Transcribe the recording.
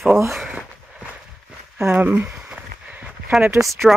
Kind of just